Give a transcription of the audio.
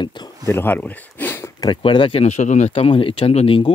De los árboles. Recuerda que nosotros no estamos echando ningún